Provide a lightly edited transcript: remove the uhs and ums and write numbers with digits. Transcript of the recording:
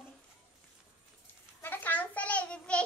මට කවුන්සලර්.